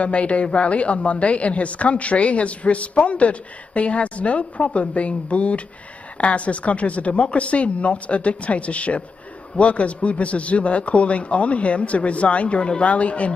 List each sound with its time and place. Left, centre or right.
0.0 s a woman's voice: left